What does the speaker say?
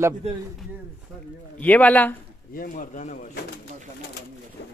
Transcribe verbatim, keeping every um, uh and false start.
मतलब ये वाला। ये मर्दाना वॉशरूम।